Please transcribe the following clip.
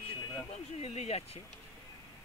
শুভ্রাংশু দিল্লি যাচ্ছে।